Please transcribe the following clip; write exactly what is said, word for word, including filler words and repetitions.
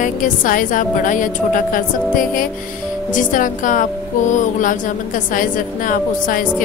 जाएंगे। साइज़ आप बड़ा या छोटा कर सकते हैं, जिस तरह का आपको गुलाब जामुन का साइज़ रखना है आप उस साइज़ के।